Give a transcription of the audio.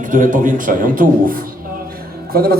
Które powiększają tułów. Kwadrat.